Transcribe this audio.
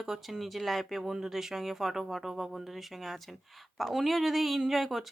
করছেন নিজের লাইফে, বন্ধুদের সঙ্গে ফটো ফটো বা বন্ধুদের সঙ্গে আছেন, বা উনিও যদি এনজয় করছেন।